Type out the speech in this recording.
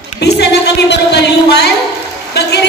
Bisan na kami barubalyuan,